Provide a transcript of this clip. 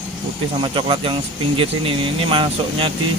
Putih sama coklat yang pinggir sini ini masuknya di